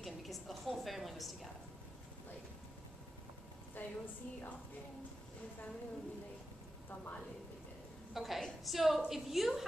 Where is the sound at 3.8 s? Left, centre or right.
Left.